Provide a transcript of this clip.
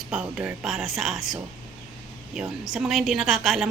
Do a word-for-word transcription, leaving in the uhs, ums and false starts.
Powder para sa aso. Yun. Sa mga hindi nakakaalam.